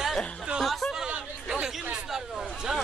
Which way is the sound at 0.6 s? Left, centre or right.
Centre.